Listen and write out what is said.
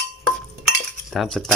ตามสไต